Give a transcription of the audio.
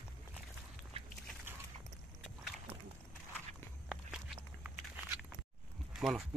Mana?